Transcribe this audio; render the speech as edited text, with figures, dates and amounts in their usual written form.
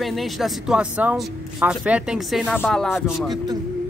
Independente da situação, a fé tem que ser inabalável, mano.